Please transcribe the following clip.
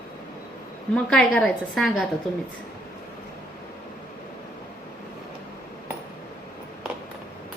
मग काय करायचं सांगा आता तुम्हीच.